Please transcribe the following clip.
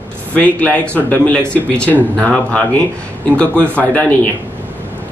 Fake likes और dummy likes के पीछे ना भागें, इनका कोई फ़ायदा नहीं है।